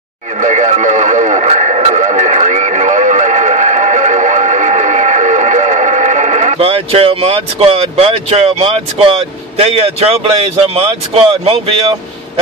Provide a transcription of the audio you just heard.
Get back out in the middle of the road, 'cause I'm just reading Mother Nature. 31 dB, trail gone. Bye, Trail Mod Squad. Bye, Trail Mod Squad. They got Trailblazer Mod Squad Mobile.